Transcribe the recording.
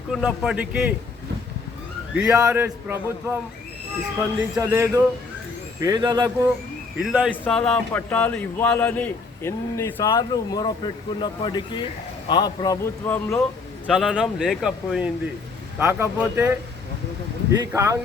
ఉన్నప్పటికీ బీఆర్ఎస్ ప్రభుత్వం స్పందించలేదు. పేదలకు ఇళ్ల స్థల పట్టాలు ఇవ్వాలని ఎన్నిసార్లు మొరపెట్టుకున్నప్పటికీ ఆ ప్రభుత్వంలో చలనం లేకపోయింది. కాకపోతే ఈ కాంగ్రెస్.